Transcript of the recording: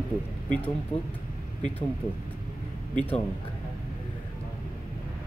Put, Pithom put, Pithom put, Bithong.